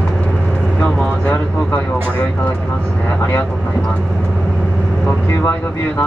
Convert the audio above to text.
今日も JR 東海をご利用いただきましてありがとうございます。特急ワイドビュー。